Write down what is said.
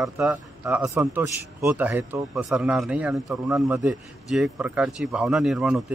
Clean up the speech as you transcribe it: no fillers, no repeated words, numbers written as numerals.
असंतोष होत आहे तो पसरणार नाही आणि तरुणांमध्ये जी एक प्रकारची भावना निर्माण होते.